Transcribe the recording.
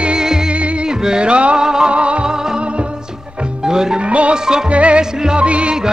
Y verás lo hermoso que es la vida.